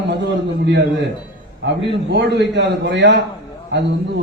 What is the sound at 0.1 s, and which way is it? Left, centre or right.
Speech, right.